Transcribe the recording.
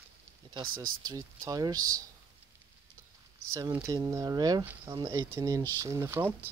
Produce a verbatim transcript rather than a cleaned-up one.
It has uh, street tires, seventeen uh, rear and eighteen inch in the front.